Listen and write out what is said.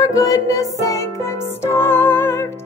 goodness sake, I'm starved.